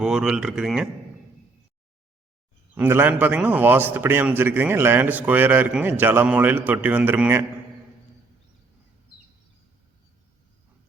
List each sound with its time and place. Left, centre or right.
0.0 s speech: centre
2.7 s a man's voice: centre